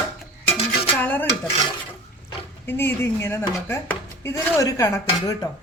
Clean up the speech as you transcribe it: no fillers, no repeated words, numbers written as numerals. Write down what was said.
നമുക്ക് കളറ് കിട്ടത്തില്ല. ഇനി ഇതിങ്ങനെ നമുക്ക് ഇതിനും ഒരു കണക്കുണ്ട് കേട്ടോ.